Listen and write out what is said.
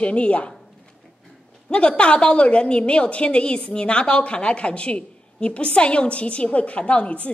权力呀。那个大刀的人，你没有天的意思，你拿刀砍来砍去，你不善用其器，会砍到你自。